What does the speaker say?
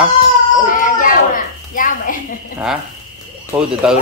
Nè, dao nè, dao mẹ. Hả? Thôi từ từ.